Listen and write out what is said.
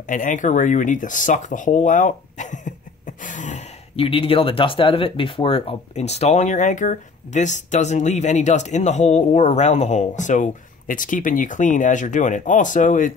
An anchor where you would need to suck the hole out, you need to get all the dust out of it before installing your anchor. This doesn't leave any dust in the hole or around the hole, so it's keeping you clean as you're doing it. Also, it